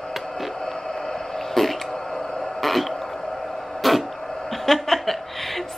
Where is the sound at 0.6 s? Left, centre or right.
Centre.